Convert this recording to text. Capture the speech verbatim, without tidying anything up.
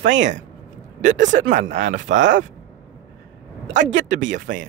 Fan. This isn't my nine to five. I get to be a fan.